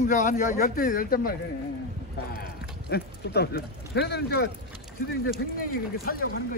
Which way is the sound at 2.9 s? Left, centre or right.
Left.